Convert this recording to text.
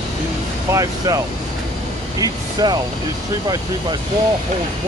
Is 5 cells. Each cell is 3 by 3 by 4, holds